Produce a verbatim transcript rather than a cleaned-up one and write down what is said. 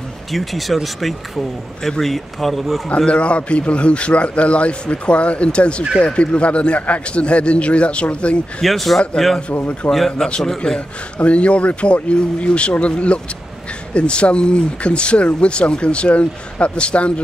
Duty, so to speak, for every part of the working day. And there are people who throughout their life require intensive care, people who've had an accident, head injury, that sort of thing. throughout their Yes, yeah, life will require yeah, that sort of care. I mean, in your report, you, you sort of looked in some concern, with some concern, at the standard.